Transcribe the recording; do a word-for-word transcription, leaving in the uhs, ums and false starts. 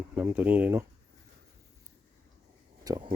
นำตัวนี้เลยเนาะ เจาะ